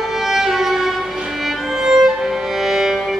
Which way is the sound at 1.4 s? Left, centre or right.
Centre.